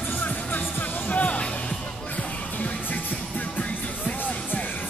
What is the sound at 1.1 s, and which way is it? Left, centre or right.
Music, left.